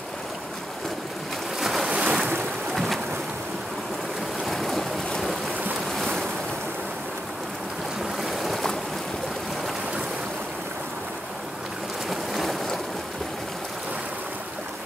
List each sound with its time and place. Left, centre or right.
1.6 s boat: centre
1.9 s boat: right
2.7 s a sound: centre
4.5 s boat: centre
8.2 s boat: centre
12.1 s boat: centre